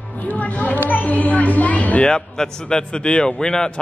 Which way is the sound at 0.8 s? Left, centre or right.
Left.